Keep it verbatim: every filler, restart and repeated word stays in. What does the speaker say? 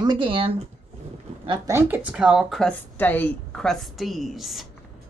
Again, I think it's called Crusty, Crusteez.